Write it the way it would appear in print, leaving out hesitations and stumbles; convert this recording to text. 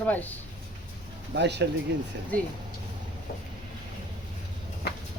22। 22 সালে কিনছেন? জি।